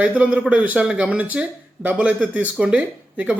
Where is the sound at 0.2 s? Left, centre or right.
Centre.